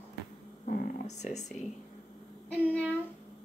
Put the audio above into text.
Oh, sissy. And now.